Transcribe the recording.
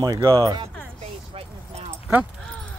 My God. Grab the space right in his mouth. Come.